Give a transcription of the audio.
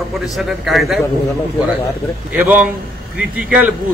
কর্পোরেশনের কায়দায় ভোট করা যায় এবং ক্রিটিক্যাল বুথ।